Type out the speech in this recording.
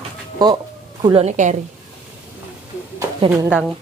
Kok gulane keri. Ben ndang.